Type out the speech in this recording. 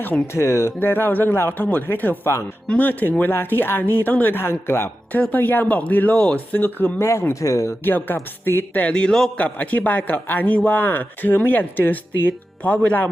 ของเธอได้เล่าเรื่องราวทั้งหมดให้เธอฟัง เมื่อถึงเวลาที่อาร์นี่ต้องเดินทางกลับ เธอพยายามบอกลีโลซึ่งก็คือแม่ของเธอ เกี่ยวกับสติทแต่ลีโลกลับอธิบายกับอาร์นี่ว่า เธอไม่อยากเจอสติทเพราะเวลา